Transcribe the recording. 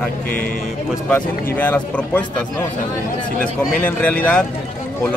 A que pues pasen y vean las propuestas, ¿no? O sea, si les conviene en realidad o